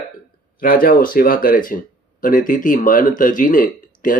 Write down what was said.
રાજાઓ સેવા કરે છે અને તેથી માન તજીને ત્યાં.